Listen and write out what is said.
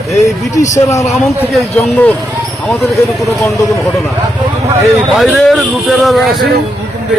এই ব্রিটিশের আমল থেকে এই জঙ্গল, আমাদের এখানে কোনো গন্ডগোল ঘটনা। এই বাইরের লুটেরারা আসি।